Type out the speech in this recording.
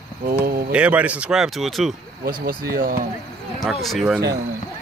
Everybody subscribe to it too. What's the I can see right now.